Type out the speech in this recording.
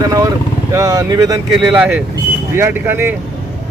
निवेदनावर निवेदन केलेलं आहे. या ठिकाणी.